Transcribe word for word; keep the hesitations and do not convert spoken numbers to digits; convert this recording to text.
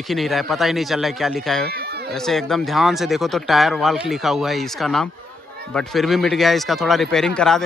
ही नहीं रहा है, पता ही नहीं चल रहा है क्या लिखा है। वैसे एकदम ध्यान से देखो तो टायर वाल्क लिखा हुआ है इसका नाम, बट फिर भी मिट गया है। इसका थोड़ा रिपेयरिंग करा दे।